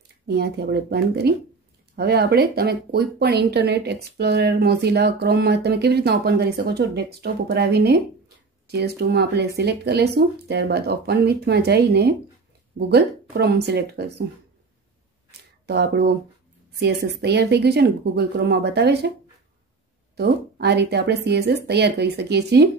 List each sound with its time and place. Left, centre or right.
0.3 s speech: right
15.6 s speech: right
20.2 s speech: right